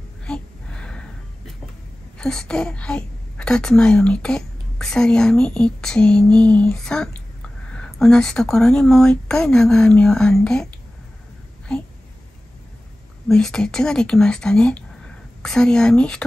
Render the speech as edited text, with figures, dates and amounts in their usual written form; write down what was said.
はい。そして、はい、2つ前を見て、鎖編み1、2、3。同じところにもう一回長編みを編んで、はい、V ステッチができましたね。鎖編み1